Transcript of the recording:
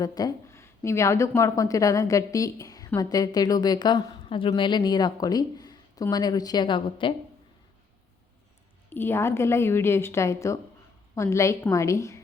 ನೀವು ಯಾವುದಕ್ಕೆ ಮಾಡ್ಕೊತೀರ ಅಂದರೆ ಗಟ್ಟಿ ಮತ್ತು ತೆಳು ಬೇಕಾ ಅದ್ರ ಮೇಲೆ ನೀರು ಹಾಕ್ಕೊಳ್ಳಿ, ತುಂಬಾ ರುಚಿಯಾಗುತ್ತೆ. ಯಾರಿಗೆಲ್ಲ ಈ ವಿಡಿಯೋ ಇಷ್ಟ ಆಯಿತು ಒಂದು ಲೈಕ್ ಮಾಡಿ.